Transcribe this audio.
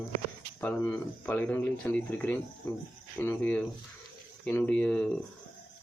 பல பல இடங்களில் சந்தித்திருக்கிறேன். என்னுடைய.